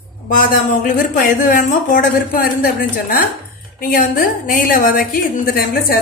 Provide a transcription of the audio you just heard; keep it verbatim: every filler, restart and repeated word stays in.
பாதாம் உங்களுக்கு விருப்பம் எது வேணுமோ போட விருப்பம் இருந்து அப்படின்னு சொன்னால் நீங்கள் வந்து நெய்யில் வதக்கி இந்த டைமில்.